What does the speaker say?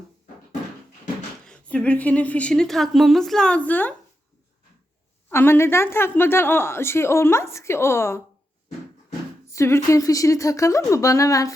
Süpürgenin fişini takmamız lazım. Ama neden takmadan o şey olmaz ki o. Süpürgenin fişini takalım mı? Bana ver.